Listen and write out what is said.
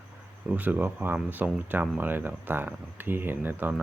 รู้สึกว่าความทรงจำอะไรต่างๆที่เห็นในตอนนั้น